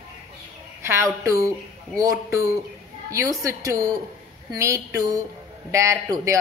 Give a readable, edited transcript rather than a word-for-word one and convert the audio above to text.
Have to, ought to, used to, need to, dare to. They